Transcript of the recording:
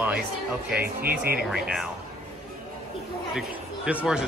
Okay, he's eating right now. This horse is.